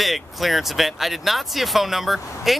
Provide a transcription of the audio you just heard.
Big clearance event. I did not see a phone number in